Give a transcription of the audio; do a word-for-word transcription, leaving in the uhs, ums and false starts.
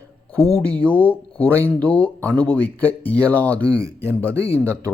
கூடியோ குறைந்தோ அனுபவிக்க இயலாது என்பது இந்த.